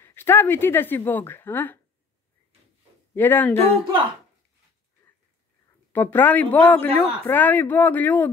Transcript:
Šta bi ti da si Bog, a? Jedan dan. Tukla! Pa pravi Bog ljubi.